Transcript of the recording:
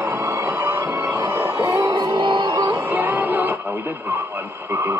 We did.